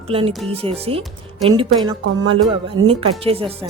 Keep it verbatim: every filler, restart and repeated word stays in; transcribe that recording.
ఆకులన్నీ తీసేసి ఎండిపోయిన కొమ్మలు అవన్నీ కట్ చేసేస్తాను.